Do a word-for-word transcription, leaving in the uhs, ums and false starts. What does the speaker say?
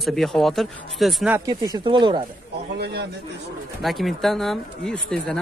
Bexavotir usta sinab kelib tekshirtirib olaveradi. Xohlagandek tekshirib. Dokumentdan ham, и ustangizdan ham.